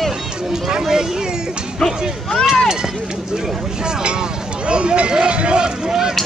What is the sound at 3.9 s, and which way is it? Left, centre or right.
Speech, right.